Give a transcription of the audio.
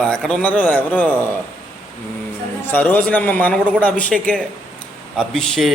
ఎక్కడ ఉన్నారు ఎవరు, సరోజనమ్మ మనవడు కూడా అభిషేకే. అభిషేక్.